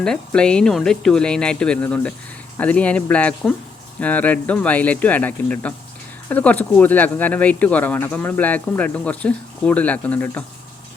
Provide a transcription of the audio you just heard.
പ്ലെയിനും ഉണ്ട്, 2 ലൈനായിട്ട് വരുന്നതുണ്ട്. അതിൽ ഞാൻ ബ്ലാക്കും റെഡും വയലറ്റും ആഡ് ആക്കിയിട്ടുണ്ട് കേട്ടോ. അത് കുറച്ച് കൂടുതലാക്കും, കാരണം വെയിറ്റ് കുറവാണ്. അപ്പോൾ നമ്മൾ ബ്ലാക്കും റെഡും കുറച്ച് കൂടുതലാക്കുന്നുണ്ട് കേട്ടോ.